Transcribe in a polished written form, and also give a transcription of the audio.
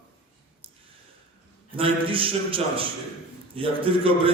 W najbliższym czasie, jak tylko